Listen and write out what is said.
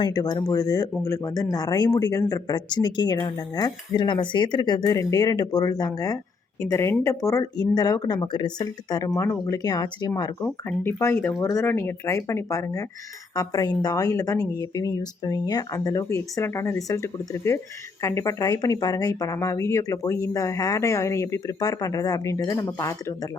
பண்ணிட்டு வரும்பொழுது உங்களுக்கு வந்து நரைமுடிகள்ன்ற பிரச்சனைக்கே இடம் இல்லைங்க. இதில் நம்ம சேர்த்துருக்கிறது ரெண்டே ரெண்டு பொருள் தாங்க. இந்த ரெண்டு பொருள் இந்த அளவுக்கு நமக்கு ரிசல்ட் தருமான்னு உங்களுக்கே ஆச்சரியமாக இருக்கும். கண்டிப்பாக இதை ஒரு தடவை நீங்கள் ட்ரை பண்ணி பாருங்கள். அப்புறம் இந்த ஆயிலை தான் நீங்கள் எப்பயுமே யூஸ் பண்ணுவீங்க. அந்தளவுக்கு எக்ஸலண்ட்டான ரிசல்ட் கொடுத்துருக்கு. கண்டிப்பாக ட்ரை பண்ணி பாருங்கள். இப்போ நம்ம வீடியோக்குள்ளே போய் இந்த ஹேர் டை ஆயிலை எப்படி ப்ரிப்பேர் பண்ணுறது அப்படின்றத நம்ம பார்த்துட்டு வந்துடலாம்.